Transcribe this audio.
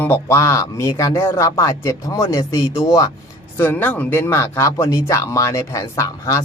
บอกว่ามีการได้รับบาดเจ็บทั้งหมดเนี่ย4ตัว ส่วนหน้าของเดนมาร์กครับวันนี้จะมาในแผน